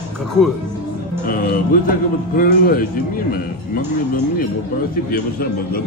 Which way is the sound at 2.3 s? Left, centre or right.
Left.